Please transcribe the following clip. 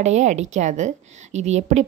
அடிக்காது. இது எப்படி